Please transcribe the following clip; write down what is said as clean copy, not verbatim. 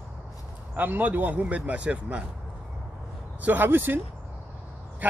I'm not the one who made myself man. So have you seen?